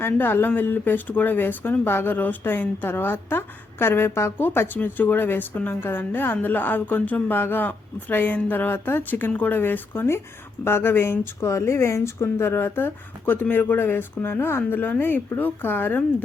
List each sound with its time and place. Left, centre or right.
0.0 s speech: left